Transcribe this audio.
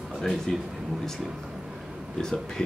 Then you see, they move his leg. There's a pain.